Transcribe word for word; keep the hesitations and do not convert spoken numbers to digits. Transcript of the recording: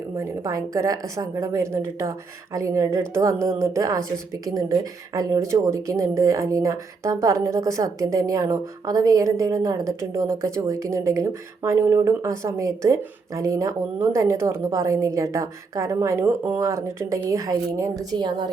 മനുവിന് ഭയങ്കര സങ്കടം വരുന്നുണ്ട് കേട്ടോ. അലീനയുടെ അടുത്ത് വന്ന് നിന്നിട്ട് ആശ്വസിപ്പിക്കുന്നുണ്ട്. അലീനയോട് ചോദിക്കുന്നുണ്ട്, അലീന താൻ പറഞ്ഞതൊക്കെ സത്യം തന്നെയാണോ, അതോ വേറെ എന്തെങ്കിലും നടന്നിട്ടുണ്ടോ എന്നൊക്കെ ചോദിക്കുന്നുണ്ടെങ്കിലും മനുവിനോടും ആ സമയത്ത് അലീന ഒന്നും തന്നെ തുറന്നു പറയുന്നില്ല കേട്ടോ. കാരണം മനു അറിഞ്ഞിട്ടുണ്ടെങ്കിൽ ഹരീനെ എന്ത് ചെയ്യാമെന്ന്.